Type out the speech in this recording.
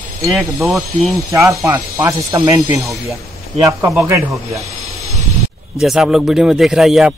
1 2 3 4 5, 5 इसका main pin हो गया। ये आपका बकेट हो गया। जैसा आप लोग वीडियो में देख रहे हैं, ये आप।